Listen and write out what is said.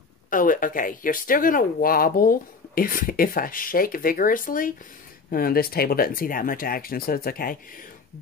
Oh, okay. You're still going to wobble if I shake vigorously. This table doesn't see that much action, so it's okay.